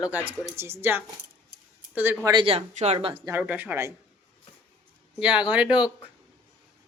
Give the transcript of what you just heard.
কাজ করেছিস, যা তোদের ঘরে যা, সর বা ঝাড়ুটা সরাই, যা ঘরে ঢোক।